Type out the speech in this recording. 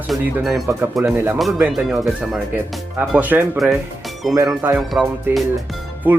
Solido na yung pagkapula nila, mabebenta nyo agad sa market. Tapos syempre, kung meron tayong crown tail full